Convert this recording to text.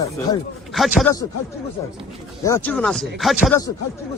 칼 찾았어. 칼 찍었어. 내가 찍어놨어요. 칼 찾았어. 칼 찍었어.